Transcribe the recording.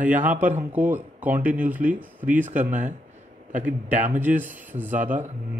यहाँ पर हमको कॉन्टीन्यूसली फ्रीज करना है ताकि डैमेजेस ज़्यादा।